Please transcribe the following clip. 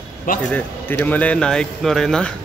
ഇത് തിരുമല നായിക് എന്ന് പറയുന്ന.